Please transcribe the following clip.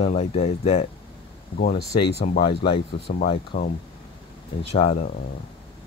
Like that, is that going to save somebody's life if somebody come and try to